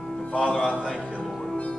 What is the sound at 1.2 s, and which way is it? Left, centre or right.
Music, centre.